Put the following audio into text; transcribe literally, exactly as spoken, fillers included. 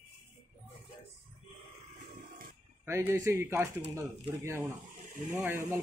Try చేసి ఈ cost ఉండదు, దొరికినా కూడా మినిమం ఐదు వందలు.